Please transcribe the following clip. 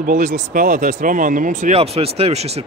Futbola izlases spēlētājs Roman, nu mums ir jāapsveic tevi. Šis ir